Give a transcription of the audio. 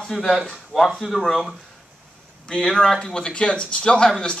Walk through the room, be interacting with the kids, still having this.